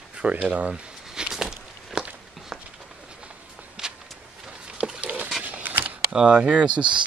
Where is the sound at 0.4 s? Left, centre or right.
Right.